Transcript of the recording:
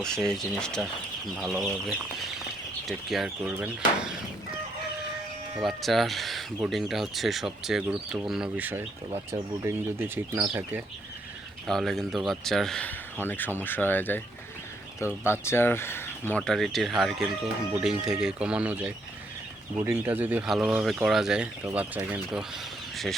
অবশ্যই এই জিনিসটা ভালোভাবে টেক কেয়ার করবেন। বাচ্চার বোর্ডিংটা হচ্ছে সবচেয়ে গুরুত্বপূর্ণ বিষয়। তো বাচ্চার বোর্ডিং যদি ঠিক না থাকে তাহলে কিন্তু বাচ্চার অনেক সমস্যা হয়ে যায়। তো বাচ্চার মর্টালিটির হার কিন্তু বোর্ডিং থেকেই কমানো যায়। বোর্ডিংটা যদি ভালোভাবে করা যায় তো বাচ্চা কিন্তু শেষ।